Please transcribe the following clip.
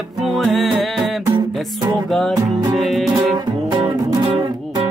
Fue de su hogar lejos.